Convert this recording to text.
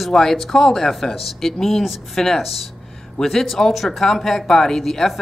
Is why it's called FS. It means finesse. With its ultra-compact body, the